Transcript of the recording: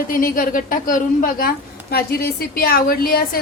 पद्धतीने गरगट्टा करून बघा. माझी रेसिपी आवडली असेल.